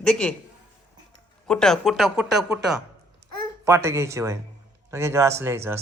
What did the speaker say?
दे की. कुठं कुठं कुठं कुठं पाट घ्यायची वय घ्यायचं असं लिहायचं.